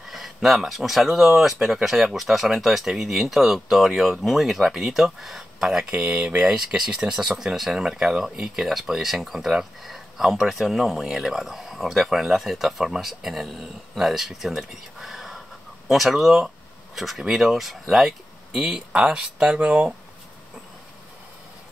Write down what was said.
Nada más, un saludo, espero que os haya gustado solamente este vídeo introductorio muy rapidito para que veáis que existen estas opciones en el mercado y que las podéis encontrar a un precio no muy elevado. Os dejo el enlace de todas formas en la descripción del vídeo. Un saludo, suscribiros, like y hasta luego.